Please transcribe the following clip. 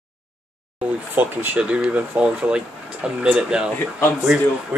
Holy fucking shit, dude. We've been falling for like a minute now. I'm still.